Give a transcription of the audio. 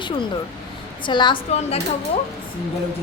সুন্দর। আচ্ছা, last one দেখাবো। সিঙ্গেল।